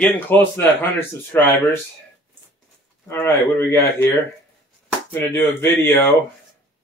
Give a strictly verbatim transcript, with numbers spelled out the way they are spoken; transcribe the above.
Getting close to that hundred subscribers. All right, what do we got here? I'm gonna do a video.